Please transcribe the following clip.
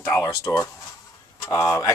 Dollar store.